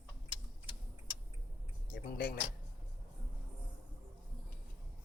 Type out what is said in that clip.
อย่าเพิ่งเร่งนะ